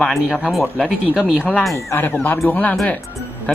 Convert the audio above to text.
มาณนี้ครับทั้งหมดและจริงๆก็มีข้างล่างอีกอ่ะเดี๋ยวผมพาไปดูข้างล่างด้วย